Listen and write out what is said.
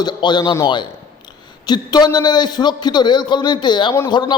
অজানা নয়। চিত্তরঞ্জনের এই সুরক্ষিত রেল কলোনিতে এমন ঘটনা।